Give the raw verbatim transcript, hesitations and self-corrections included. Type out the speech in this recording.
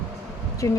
Chuni.